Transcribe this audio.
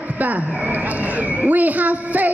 We have.